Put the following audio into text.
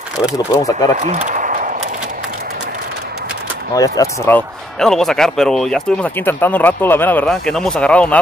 A ver si lo podemos sacar aquí. No, ya está cerrado. Ya no lo voy a sacar, pero ya estuvimos aquí intentando un rato, la mera verdad, que no hemos agarrado nada.